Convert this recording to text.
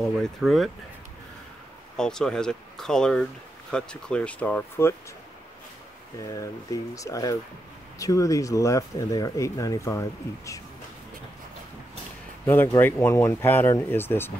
The way through it. Also has a colored cut to Clearstar foot, and these, I have two of these left, and they are $8.95 each. Another great 1-1 pattern is this